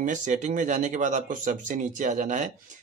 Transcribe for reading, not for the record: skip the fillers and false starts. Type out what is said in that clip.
Setting में जाने के बाद आपको सबसे नीचे आ जाना है।